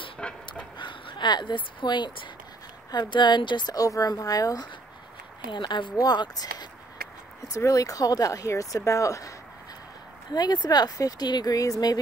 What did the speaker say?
At this point, I've done just over a mile and I've walked. It's really cold out here. It's about, I think it's about 50 degrees, maybe.